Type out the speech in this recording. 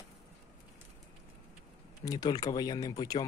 Не только военным путем.